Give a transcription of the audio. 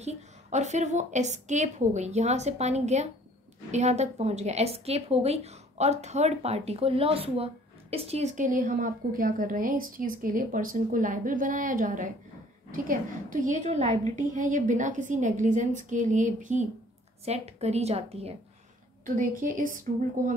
और फिर वो एस्केप हो गई, यहाँ से पानी गया यहाँ तक पहुँच गया, एस्केप हो गई और थर्ड पार्टी को लॉस हुआ। इस चीज़ के लिए हम आपको क्या कर रहे हैं, इस चीज़ के लिए पर्सन को लायबल बनाया जा रहा है, ठीक है। तो ये जो लायबिलिटी है ये बिना किसी नेग्लिजेंस के लिए भी सेट करी जाती है। तो देखिए इस रूल को हम